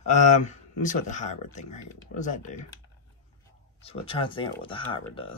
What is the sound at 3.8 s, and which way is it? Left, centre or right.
Speech, centre.